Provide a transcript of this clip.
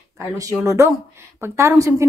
Carlos Yulo dong. Pagtarong sa.